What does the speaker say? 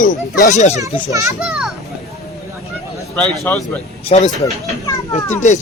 গ্লাসে আসে 280। স্প্রাইট, সব স্প্রাইট। সব স্প্রাইট, মানে তিনটে।